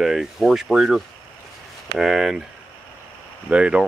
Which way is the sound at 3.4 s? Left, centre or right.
Right.